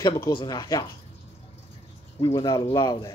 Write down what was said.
Chemicals in our hair. We will not allow that.